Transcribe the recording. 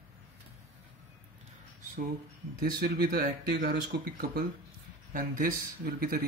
So this will be the active gyroscopic couple and this will be the